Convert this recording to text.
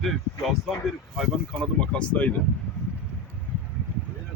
Yazdan beri hayvanın kanadı makastaydı.